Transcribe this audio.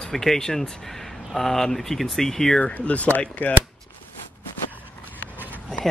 Specifications. If you can see here, it looks like I